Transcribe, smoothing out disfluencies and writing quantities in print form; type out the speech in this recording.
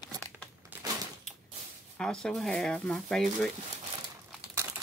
I also have my favorite.